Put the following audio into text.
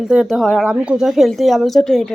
যেতে হয়। আর আমি কোথায় ফেলতে যাবো সব টেনে।